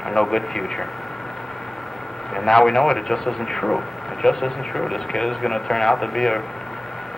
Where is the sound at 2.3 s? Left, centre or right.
Centre.